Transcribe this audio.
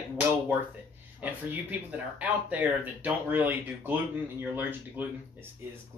Well worth it. And for you people that are out there that don't really do gluten and you're allergic to gluten, this is gluten.